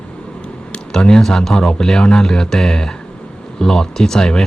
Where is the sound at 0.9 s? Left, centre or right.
Centre.